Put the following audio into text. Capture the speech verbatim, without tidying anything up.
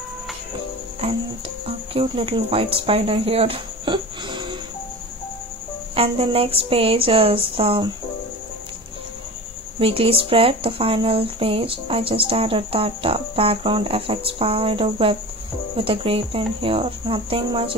And a cute little white spider here. And the next page is the weekly spread, the final page. I just added that uh, background effect spider web with a gray pen here. Nothing much.